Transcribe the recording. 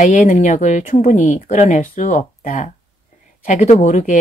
아이의 능력을 충분히 끌어낼 수 없다. 자기도 모르게.